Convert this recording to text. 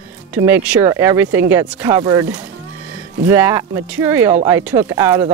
To make sure everything gets covered. That material I took out of the